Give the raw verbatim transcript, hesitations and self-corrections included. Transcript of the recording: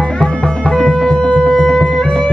(no speech)